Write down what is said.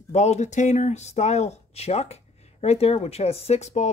Ball detainer style chuck right there, which has 6 ball